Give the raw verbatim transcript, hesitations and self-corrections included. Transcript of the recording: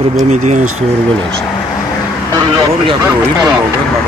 Bo'lmaydigan to'g'ri bo'lar. To'g'ri gapiravering.